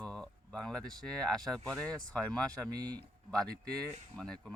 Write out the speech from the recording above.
বাংলাদেশে আসার পরে 6 মাস আমি বাড়িতে মানে কোনো।